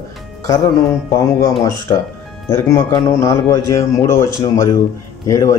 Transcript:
కర్రను పాముగా మార్చుట. నిర్గమకాండం 4వ అధ్యాయం 3వ వచనం మరియు 7వ.